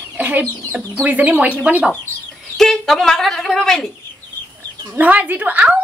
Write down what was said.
সেই বুঢ়ীজনী মৰি থাকিব নি বাৰু? কি তই মোৰ মাৰ কথা তেনেকে ভাবিব পাৰিলি? নহয়, যিটো আও।